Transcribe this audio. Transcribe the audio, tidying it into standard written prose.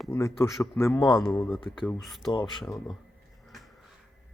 Ну, не то щоб нема, ну воно таке уставше воно.